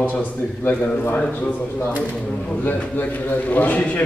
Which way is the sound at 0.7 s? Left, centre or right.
Left.